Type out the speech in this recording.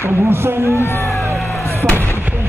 Ogłoszenie.